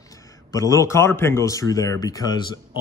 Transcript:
But a little cotter pin goes through there because